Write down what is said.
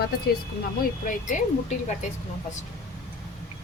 తర్వాత చేసుకుందాము. ఇప్పుడైతే ముట్టీలు కట్టేసుకుందాం ఫస్ట్.